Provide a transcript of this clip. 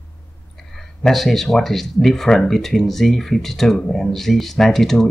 Let's see what is different between Z52 and Z92